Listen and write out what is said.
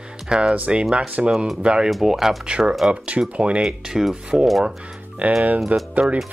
Has a maximum variable aperture of 2.8 to 4, and the